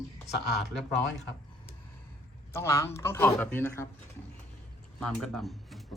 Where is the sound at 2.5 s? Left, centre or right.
Centre.